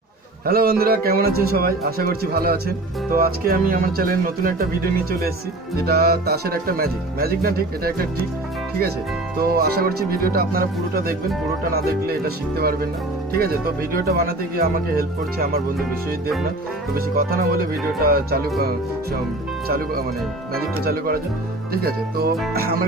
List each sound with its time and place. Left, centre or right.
0.5 s speech: right
9.4 s speech: right
16.9 s speech: right
20.8 s speech: right